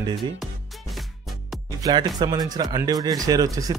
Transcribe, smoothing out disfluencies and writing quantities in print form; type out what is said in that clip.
ఇది. ఈ ఫ్లాట్కి సంబంధించిన అన్డివైడెడ్ షేర్ వచ్చేసి